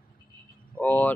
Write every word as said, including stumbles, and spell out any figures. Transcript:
और।